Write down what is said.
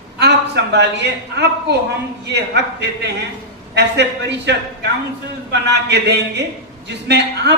आप संभालिए, आपको हम ये हक देते हैं, ऐसे परिषद काउंसिल बना के देंगे जिसमें आप।